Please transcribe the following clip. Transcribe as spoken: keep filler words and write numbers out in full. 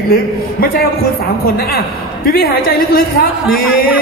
ลึกๆไม่ใช่ครับคุณสามคนนะอ่ะพี่ๆหายใจลึกๆครับนี่